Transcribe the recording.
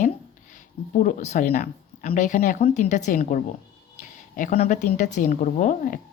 পুরো, সরি না, আমরা এখানে এখন তিনটা চেন করব। এখন আমরা তিনটা চেন করব।